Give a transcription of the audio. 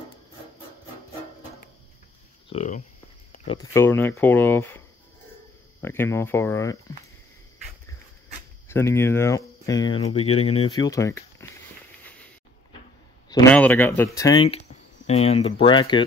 So, got the filler neck pulled off. That came off all right. Sending it out, and we'll be getting a new fuel tank. So now that I got the tank and the bracket